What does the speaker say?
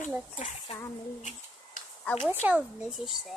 Little family. I wish I was Lizzie.